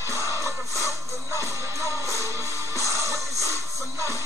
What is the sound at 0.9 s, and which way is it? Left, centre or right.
Music, right.